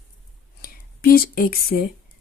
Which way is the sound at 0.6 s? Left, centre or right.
Left.